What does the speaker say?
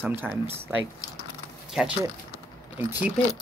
Sometimes, like, catch it and keep it.